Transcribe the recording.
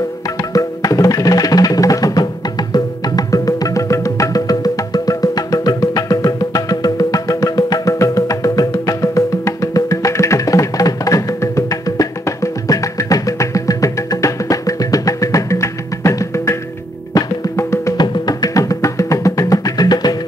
(no speech)